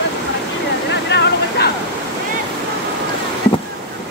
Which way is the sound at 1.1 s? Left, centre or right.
Left.